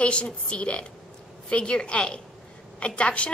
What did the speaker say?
Patient seated. Figure A. Adduction.